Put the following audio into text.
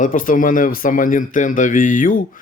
Але просто в мене сама Nintendo Wii U.